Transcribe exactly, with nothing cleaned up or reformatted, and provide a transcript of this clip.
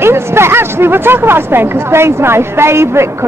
In Spain, actually, we'll talk about Spain because Spain's my favourite country.